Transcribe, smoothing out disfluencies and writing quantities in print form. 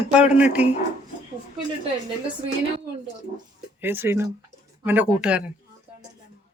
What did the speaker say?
ഉപ്പ എവിടെ നിന്ന് കിട്ടി? ഉപ്പിലിട്ട എന്റെ ശ്രീനവും കൊണ്ടുവന്നു. ഏ ശ്രീനു, അവന്റെ കൂട്ടുകാരൻ.